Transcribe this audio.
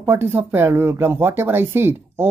Properties of parallelogram, whatever I said,